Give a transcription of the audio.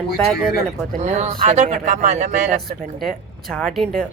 Bag എന്ന് പറഞ്ഞപ്പോൾ തന്നെ ഹസ്ബൻഡ് ചാടിയുണ്ട്.